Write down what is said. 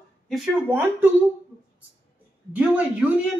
If you want to give a union